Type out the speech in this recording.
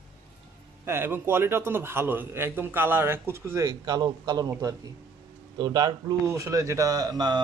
হ্যাঁ, এবং কোয়ালিটি অত্যন্ত ভালো, একদম কালার এক কুচকুচে কালো কালোর মতো আর কি। তো ডার্ক ব্লু আসলে যেটা না।